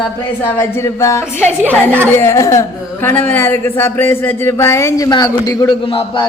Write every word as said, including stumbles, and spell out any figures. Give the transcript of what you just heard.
சர்ப்ரைஸா வச்சிருப்பா. தன்னுடைய கணவனாருக்கு சர்ப்ரைஸ் வச்சிருப்பா. ஏஞ்சுமா குட்டி கொடுக்கும் அப்பா.